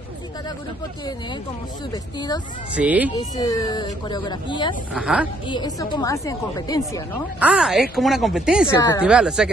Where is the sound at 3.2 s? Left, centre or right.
Centre.